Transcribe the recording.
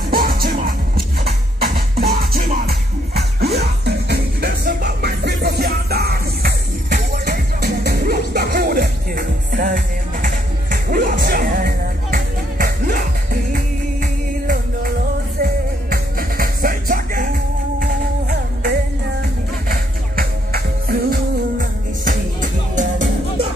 Party man. Party man. Yeah. There's about my people can't dance. Watch the crew there. Watch out. Yeah. Say it again.